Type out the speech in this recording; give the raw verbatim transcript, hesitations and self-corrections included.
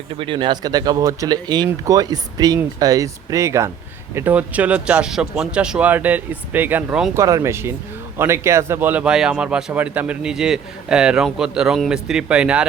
একটা ভিডিও নিয়ে আজকে দেখাবো হচ্ছিল ইনকো স্প্রিং স্প্রে গান। এটা হচ্ছে হলো চারশো পঞ্চাশ ওয়ার্ডের স্প্রে গান, রং করার মেশিন। অনেকে আছে বলে, ভাই আমার বাসা বাড়িতে আমি নিজে রং রং মিস্ত্রি পাই না। আর।